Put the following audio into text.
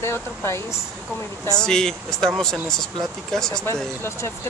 De otro país como invitado. Sí, estamos en esas pláticas. Bueno, los chefs que